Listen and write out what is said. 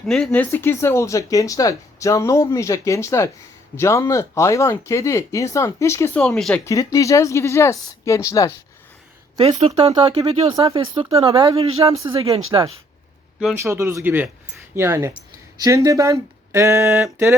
Nesi kimse olacak gençler. Canlı olmayacak gençler. Canlı, hayvan, kedi, insan hiç kimse olmayacak. Kilitleyeceğiz, gideceğiz gençler. Facebook'tan takip ediyorsan Facebook'tan haber vereceğim size gençler. Görmüş olduğunuz gibi. Yani. Şimdi ben.